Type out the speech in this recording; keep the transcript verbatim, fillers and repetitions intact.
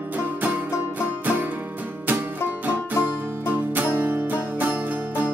(no speech)